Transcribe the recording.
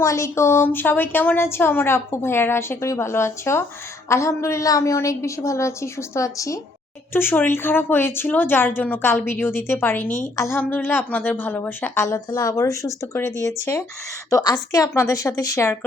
আলাইকুম, সবাই কেমন আছো আমার আপু ভাইয়ারা? আশা করি ভালো আছো। আলহামদুলিল্লাহ আমি অনেক বেশি ভালো আছি, সুস্থ আছি। একটু শরীর খারাপ হয়েছিল, যার জন্য কাল ভিডিও দিতে পারিনি। আলহামদুলিল্লাহ আপনাদের ভালোবাসা আল্লাহ তাআলা আবারও সুস্থ করে দিয়েছে। তো আজকে আপনাদের সাথে শেয়ার।